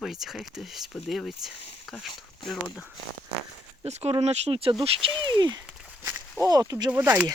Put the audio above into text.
Хай хтось подивиться, яка ж то природа. Скоро почнуться дощі. О, тут же вода є.